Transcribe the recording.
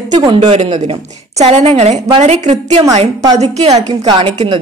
കൊണ്ടുവരുന്നതിനും ചലനങ്ങളെ വളരെ കൃത്യമായും പതുക്കെയാക്കിയും കാണിക്കുന്നതിനും.